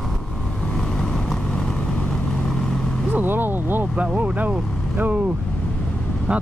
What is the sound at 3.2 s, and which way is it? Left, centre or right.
Vehicle, right.